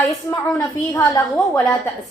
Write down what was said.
யஸ்மஊன ஃபீஹா லக்வ வலா.